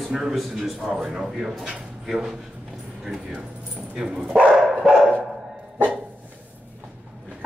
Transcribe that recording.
Nervous in this hallway. No, heel, heel, right heel, heel move.